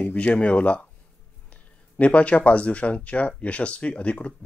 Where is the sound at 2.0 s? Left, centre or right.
Left.